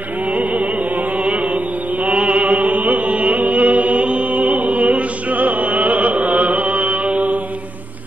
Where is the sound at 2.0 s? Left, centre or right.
Right.